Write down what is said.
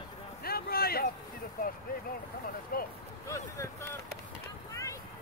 Now, Brian! Come on, let's go.